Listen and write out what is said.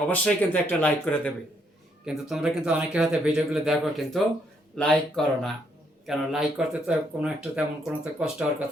অবশ্যই কিন্তু একটা লাইক করে দেবে। কিন্তু তোমরা কিন্তু অনেকে হয়তো ভিডিওগুলো দেখো কিন্তু লাইক করো না। কেন লাইক করতে তো কোনো একটা তেমন কোনো তো কষ্ট হওয়ার কথা।